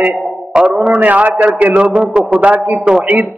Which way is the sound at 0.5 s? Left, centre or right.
Centre.